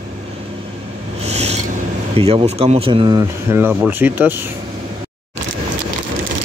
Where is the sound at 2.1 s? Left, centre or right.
Right; by 4.4 s centre.